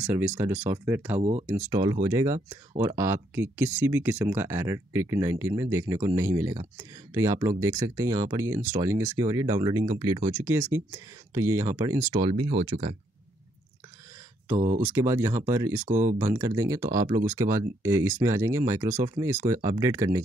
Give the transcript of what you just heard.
Service का जो software था वो इंस्टॉल हो जाएगा और आपकी किसी भी किस्म का एरर क्रिकेट 19 में देखने को नहीं मिलेगा। तो ये आप लोग देख सकते हैं यहाँ पर ये इंस्टॉलिंग इसकी हो रही है, डाउनलोडिंग कंप्लीट हो चुकी है इसकी। तो ये यहाँ पर इंस्टॉल भी हो चुका है। तो उसके बाद यहाँ पर इसको बंद कर देंगे। तो आप लोग उसके बाद इसमें आ जाएंगे माइक्रोसॉफ्ट में, इसको अपडेट करने।